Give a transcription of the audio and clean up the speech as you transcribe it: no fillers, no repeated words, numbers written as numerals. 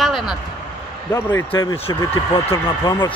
Talenat. Dobro, i tebi će biti potrebna pomoć.